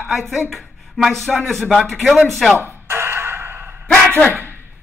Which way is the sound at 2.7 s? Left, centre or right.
Right.